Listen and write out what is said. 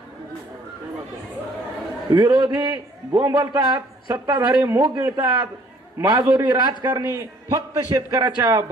विरोधी बोंबलतात, सत्ताधारी मूग गिळतात, माजोरी राजकारणी फक्त शेतकऱ्याच्या.